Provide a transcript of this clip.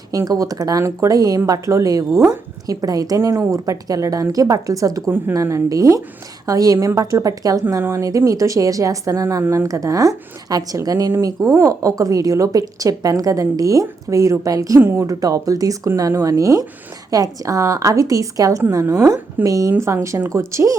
ఇంకా ఉతకడానికి కూడా ఏం బట్టలు లేవు. ఇప్పుడైతే నేను ఊరు పట్టుకెళ్ళడానికి బట్టలు సర్దుకుంటున్నానండి. ఏమేం బట్టలు పట్టుకెళ్తున్నాను అనేది మీతో షేర్ చేస్తానని అన్నాను కదా. యాక్చువల్గా నేను మీకు ఒక వీడియోలో పెట్టి చెప్పాను కదండి, 1000 రూపాయలకి 3 టాపులు తీసుకున్నాను అని. అవి తీసుకెళ్తున్నాను మెయిన్ ఫంక్షన్కి వచ్చి.